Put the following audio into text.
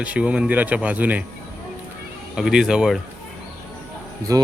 शिवमंदिराच्या बाजूने अगदी जवळ जो.